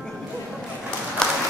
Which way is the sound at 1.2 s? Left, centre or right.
Centre.